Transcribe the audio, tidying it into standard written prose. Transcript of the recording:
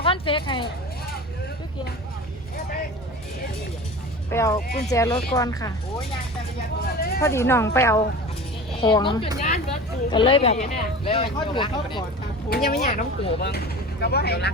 คอนเฟกให้ พี่กิน ไปเอากุญแจรถก่อนค่ะ พอดีน้องไปเอา ของ ก็เลยแบบ มันยังไม่อยากน้ำกูบ้าง